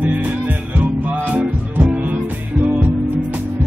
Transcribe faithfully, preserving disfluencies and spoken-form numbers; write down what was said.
Tiene leopardo un abrigo.